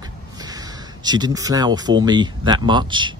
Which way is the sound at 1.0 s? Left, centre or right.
Centre.